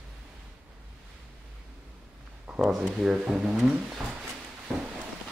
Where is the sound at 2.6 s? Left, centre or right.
Centre.